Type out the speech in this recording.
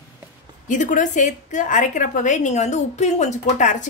இது கூட சேர்த்து அரைக்கிறப்பவே நீங்கள் வந்து உப்பையும் கொஞ்சம் போட்டு அரைச்சி.